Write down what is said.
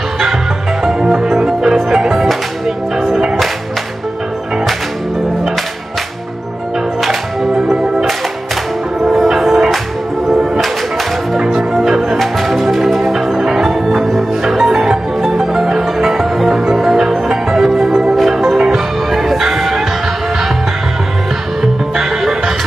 Vamos pôr as cabecinhas de dentro, assim.